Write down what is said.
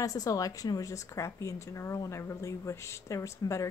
This election was just crappy in general, and I really wish there were some better